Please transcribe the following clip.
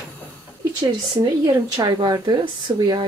İçerisine yarım çay bardağı sıvı yağ.